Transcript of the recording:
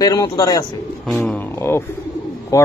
এর মতো দাঁড়ায় আছে। ওফ।